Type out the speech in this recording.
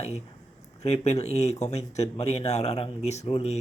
Triple E commented, Marina Arangis Ruli.